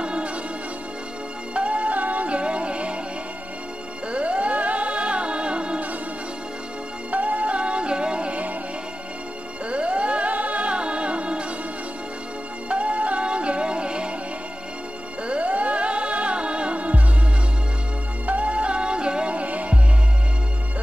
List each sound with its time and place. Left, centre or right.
0.0 s music: right
1.5 s music: right
4.1 s music: right
7.1 s music: right
9.7 s music: right
12.6 s music: right
15.2 s music: right
18.2 s music: right